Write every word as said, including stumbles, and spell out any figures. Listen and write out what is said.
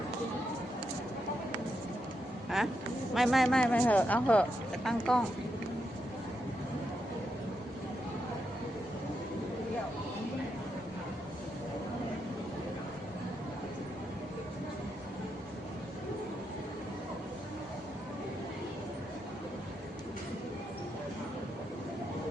ฮะไม่ไม่ไม่ไม่เหอะเอาเหอะจะตั้งกล้อง